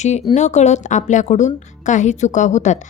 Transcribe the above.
न कळत आपल्याकडून काही चुका होतात.